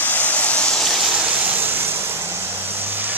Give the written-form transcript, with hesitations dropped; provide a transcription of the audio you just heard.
(no speech)